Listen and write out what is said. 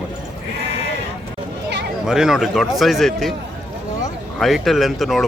ಮರಿ ನೋಡಿ, ದೊಡ್ಡ ಸೈಜ್ ಐತಿ. ಹೈಟ್ ಲೆಂತ್ ನೋಡ್ಬೋದು.